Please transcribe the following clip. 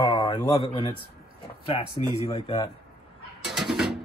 Oh, I love it when it's fast and easy like that.